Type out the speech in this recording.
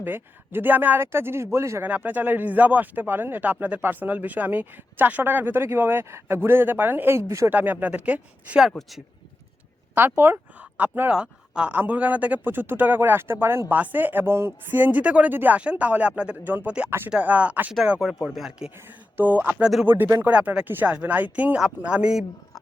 যদি আমি আরেকটা জিনিস বলি, সেখানে আপনারা চাইলে রিজার্ভও আসতে পারেন, এটা আপনাদের পার্সোনাল বিষয়। আমি 400 টাকার ভেতরে কীভাবে ঘুরে যেতে পারেন এই বিষয়টা আমি আপনাদেরকে শেয়ার করছি। তারপর আপনারা আম্বরখানা থেকে 75 টাকা করে আসতে পারেন বাসে, এবং সিএনজিতে করে যদি আসেন তাহলে আপনাদের জনপ্রতি 80 টাকা করে পড়বে আর কি। তো আপনাদের উপর ডিপেন্ড করে আপনারা কিসে আসবেন। I think আমি